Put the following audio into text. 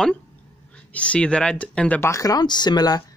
You see the red in the background, similar